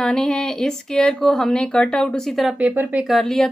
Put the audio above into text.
आने हैं। इस स्क्वायर को हमने कट आउट उसी तरह पेपर पे कर लिया।